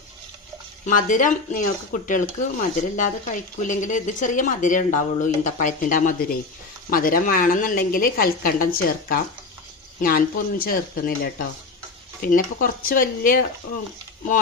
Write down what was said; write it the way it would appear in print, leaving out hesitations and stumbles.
മധുരം നിങ്ങൾക്ക് കുട്ടികൾക്ക് മധുരമില്ലാതെ കഴിക്കൂലെങ്കിൽ ഇത് ചെറിയ മധുരം ഉണ്ടാവുള്ളൂ ഈന്തപ്പഴത്തിന്റെ ആ മധുരേ. മധുരം വേണമെന്നുണ്ടെങ്കിൽ കൽക്കണ്ടം ചേർക്കാം. ഞാനിപ്പോൾ ഒന്നും ചേർക്കുന്നില്ല കേട്ടോ. പിന്നെ ഇപ്പോൾ കുറച്ച് വലിയ.